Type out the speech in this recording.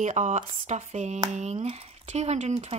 We are stuffing 220.